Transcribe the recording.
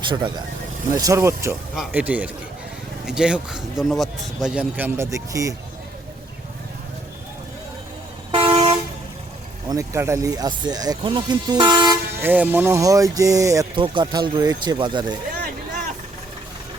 100 টাকা মানে সর্বোচ্চ, এটাই আর কি। যাই হোক, ধন্যবাদ ভাইজানকে। আমরা দেখি অনেক কাঁঠালি আছে এখনো, কিন্তু মনে হয় যে এত কাঁঠাল রয়েছে বাজারে।